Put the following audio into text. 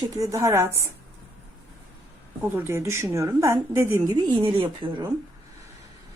Bu şekilde daha rahat olur diye düşünüyorum. Ben dediğim gibi iğneli yapıyorum.